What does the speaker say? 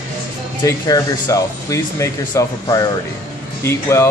Take care of yourself. Please make yourself a priority. Eat well.